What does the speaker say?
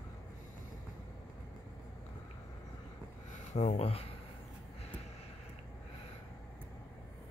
Oh well.